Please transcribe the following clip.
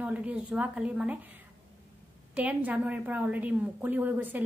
Already যোৱাকালি মানে 10 জানুৱাৰীৰ পৰা অলৰেডি মুকলি হৈ গৈছে।